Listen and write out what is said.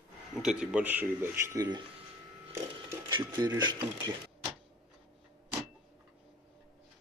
Вот эти большие, да, 4 штуки.